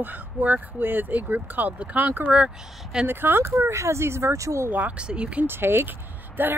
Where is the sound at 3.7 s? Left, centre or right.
Right.